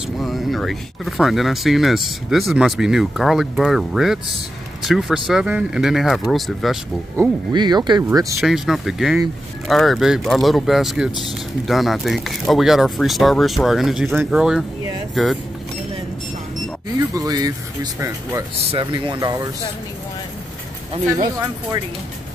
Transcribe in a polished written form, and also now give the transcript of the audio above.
One right to the front. Then I seen this. This must be new. Garlic butter Ritz, 2 for $7, and then they have roasted vegetable. Ooh, okay, Ritz changing up the game. All right, babe, our little basket's done, I think. Oh, we got our free Starburst for our energy drink earlier. Yes. Good. And then Sean. Can you believe we spent, what, $71? 71. I mean, 71.40.